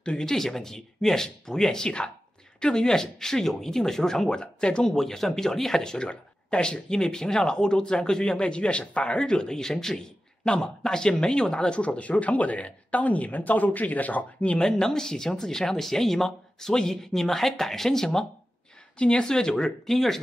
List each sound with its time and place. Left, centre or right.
0.2 s speech: centre
4.8 s speech: centre; by 14.6 s left
14.6 s speech: centre